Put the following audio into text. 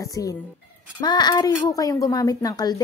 Asin. Maaari ho kayong gumamit ng kaldero.